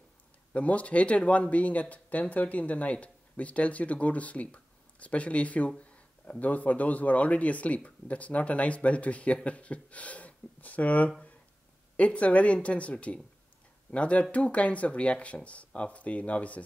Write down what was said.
The most hated one being at 10:30 in the night, which tells you to go to sleep, especially if for those who are already asleep. That's not a nice bell to hear. So it's a very intense routine. Now there are two kinds of reactions of the novices.